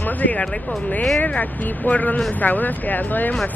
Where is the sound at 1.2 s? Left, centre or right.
Left.